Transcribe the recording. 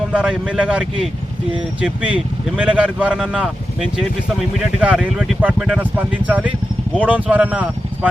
ద్వారా ఎమ్మెల్యే గారికి చెప్పి ఎమ్మెల్యే గారి ద్వారానన్నా మేము చేపిస్తాం. ఇమీడియట్గా రైల్వే డిపార్ట్మెంట్ అయినా స్పందించాలి, గోడౌన్స్ వారన్నా.